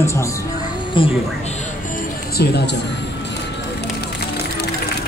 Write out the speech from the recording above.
长更远。谢谢大家。